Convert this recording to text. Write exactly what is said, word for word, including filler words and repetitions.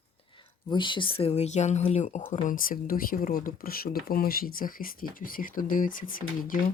Вищі сили, янголів, охоронців, духів роду, прошу, допоможіть, захистіть усіх, хто дивиться це відео.